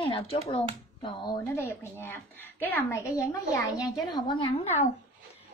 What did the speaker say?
Này là chút luôn. Trời ơi, nó đẹp cả nhà. Cái đầm này cái dáng nó dài nha chứ nó không có ngắn đâu.